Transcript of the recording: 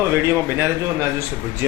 વિડીયોમાં બન્યા રહેજો. અને આજે છે ભજીયા.